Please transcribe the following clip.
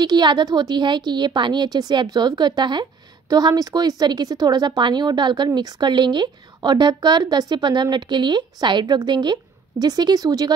की आदत होती है कि ये पानी अच्छे से एब्जॉर्ब करता है, तो हम इसको इस तरीके से थोड़ा सा पानी और डालकर मिक्स कर लेंगे और ढककर 10 से 15 मिनट के लिए साइड रख देंगे, जिससे कि सूजी का।